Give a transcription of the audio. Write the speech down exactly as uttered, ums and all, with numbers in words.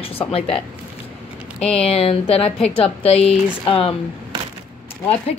Or something like that. And then I picked up these, um, well, I picked